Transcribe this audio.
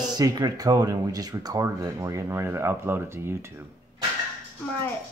Secret code, and we just recorded it, and we're getting ready to upload it to YouTube. My.